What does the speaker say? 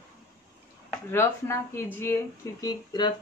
Rough ना कीजिए, क्योंकि रफ।